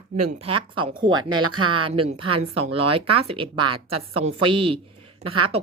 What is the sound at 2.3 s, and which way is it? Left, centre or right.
A woman's voice, centre.